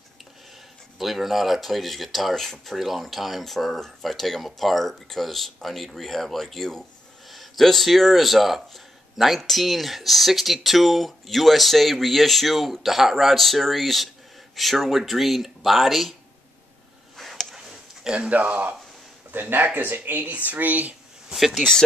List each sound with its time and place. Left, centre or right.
0.9 s speech: centre
2.7 s speech: centre
17.2 s a sound: centre
18.0 s speech: right
19.3 s speech: right
21.3 s speech: centre